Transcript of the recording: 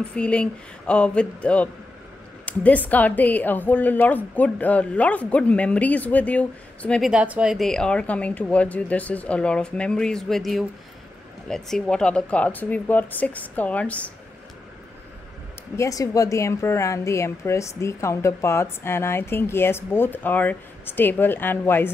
Feeling with this card, they hold a lot of good memories with you. So maybe that's why they are coming towards you. This is a lot of memories with you. Let's see what other cards. So we've got 6 cards. Yes, you've got the Emperor and the Empress, the counterparts, and I think yes, both are stable and wise.